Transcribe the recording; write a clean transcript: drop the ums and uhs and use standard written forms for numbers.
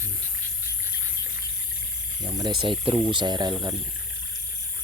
ยังไม่ได้ใส่ตรูใส่อะไรแล้วครับ